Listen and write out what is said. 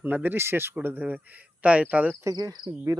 আপনাদেরই শেষ করে দেবে। তাই তাদের থেকে।